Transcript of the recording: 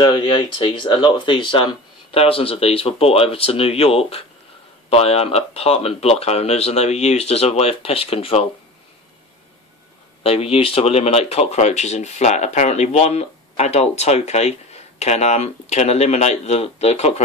Early 80s, a lot of these, thousands of these were brought over to New York by apartment block owners, and they were used as a way of pest control. They were used to eliminate cockroaches in flat. Apparently one adult tokay can eliminate the cockroach.